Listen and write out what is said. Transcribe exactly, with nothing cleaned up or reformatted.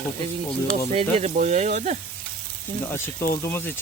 Evin Kokusu oluyor balıkta. içinde olsa her yeri boyuyor da. Şimdi açıkta olduğumuz için.